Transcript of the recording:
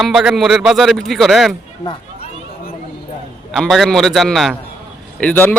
আমবাগান মোড়ের বাজারে বিক্রি করেন? না। আমবাগান মোড়ে যান না। এই যে।